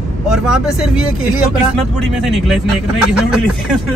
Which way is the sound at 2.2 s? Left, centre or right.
Centre.